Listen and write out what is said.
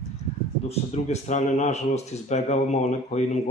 Dok sa druge strane, nažalost, izbegavamo one koji nam